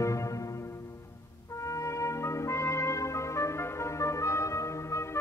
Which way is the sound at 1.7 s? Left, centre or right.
Left.